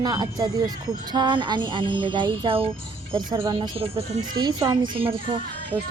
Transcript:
आजचा दिवस खूप छान आणि आनंददायी जावो. तर सर्वांना सर्वप्रथम श्री स्वामी समर्थ. तर.